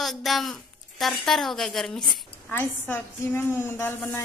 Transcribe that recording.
एकदम तरतर हो गए गर्मी से। आज सब्जी में मूंग दाल बनाए।